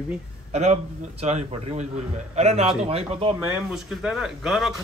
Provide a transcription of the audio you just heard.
अरे अब चलानी पड़ रही है मजबूरी में। अरे ना तो भाई पता मैं मुश्किल था ना गाना।